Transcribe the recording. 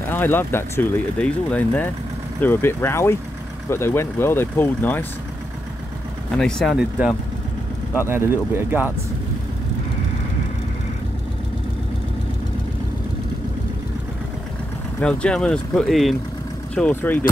I loved that 2 litre diesel in there. They were a bit rowy, but they went well, they pulled nice, and they sounded like they had a little bit of guts. Now the gentleman has put in 2 or 3